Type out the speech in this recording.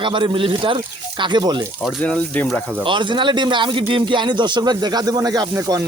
একেবারে মিলিভিটার কাকে বলে? অরিজিনাল ডিম রাখা যাবে। অরিজিনালি ডিম। আমি কি ডিম কি আইনি দর্শক ভাই দেখা দেবো নাকি আপনি কোন?